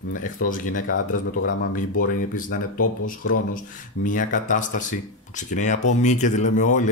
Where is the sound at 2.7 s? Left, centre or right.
Left.